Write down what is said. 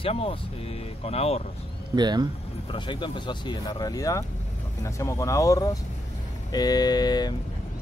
Financiamos con ahorros. Bien. El proyecto empezó así, en la realidad, nos financiamos con ahorros.